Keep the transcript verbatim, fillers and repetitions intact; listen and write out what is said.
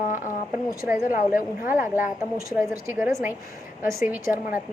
आपण मॉइश्चरायझर लावलं आहे, उन्हाळा लागला, आता मॉइश्चरायझरची गरज नाही, असे विचार मनात.